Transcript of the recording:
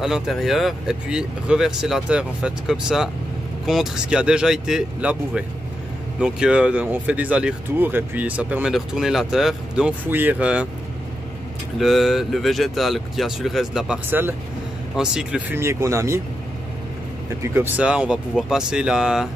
À l'intérieur et puis reverser la terre en fait comme ça contre ce qui a déjà été labouré. Donc on fait des allers-retours et puis ça permet de retourner la terre, d'enfouir le végétal qu'il y a sur le reste de la parcelle ainsi que le fumier qu'on a mis. Et puis comme ça on va pouvoir passer la